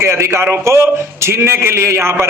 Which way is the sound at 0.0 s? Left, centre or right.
Right.